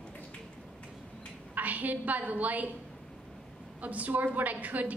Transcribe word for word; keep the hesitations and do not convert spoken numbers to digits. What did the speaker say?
I hid by the light, absorbed what I could to